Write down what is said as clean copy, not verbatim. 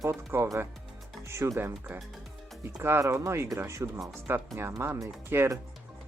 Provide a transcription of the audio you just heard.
Podkowę, siódemkę i karo. No i gra siódma, ostatnia. Mamy kier.